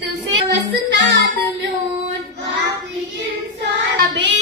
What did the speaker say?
وستاد میون۔